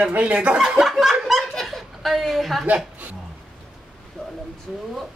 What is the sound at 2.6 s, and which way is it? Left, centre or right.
Speech, right.